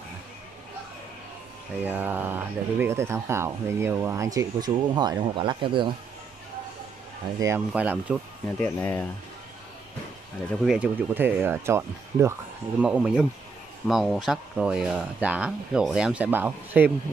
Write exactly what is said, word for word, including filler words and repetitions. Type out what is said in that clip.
Thì để quý vị có thể tham khảo, thì nhiều anh chị cô chú cũng hỏi đồng hồ quả lắc cho Tường. Đấy, thì em quay lại một chút nhân tiện này để cho quý vị anh chị cô chú có thể chọn được những cái mẫu mình ưng, màu sắc rồi giá rổ thì em sẽ báo thêm.